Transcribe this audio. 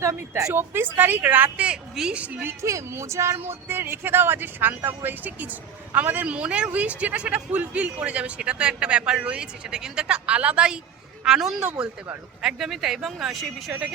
একদমই তাই। 24 তারিখ রাতে উইশ লিখে মোজার মধ্যে রেখে দেওয়া যে সান্তা বুড়ো এসে কিছু আমাদের মনের উইশ যেটা সেটা ফুলফিল করে যাবে, সেটা তো একটা ব্যাপার রয়েছে, সেটা কিন্তু একটা আলাদাই আনন্দ বলতে পারো। একদমই তাই। এবং সেই বিষয়টাকে।